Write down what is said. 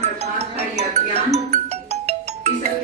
प्रभात का ये अभियान, इस।